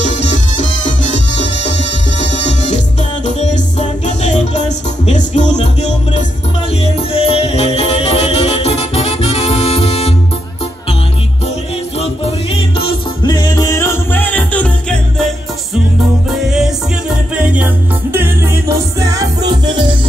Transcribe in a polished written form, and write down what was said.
Estado de Zacatecas es cuna de hombres valientes. Ahí por esos pueblitos le dieron muerte a una gente. Su nombre es Heber Peña, de Reynosa procedente.